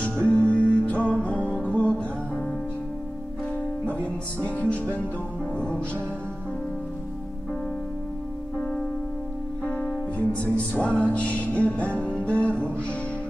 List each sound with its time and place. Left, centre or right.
0.0 s music: left
3.8 s music: left
9.7 s music: centre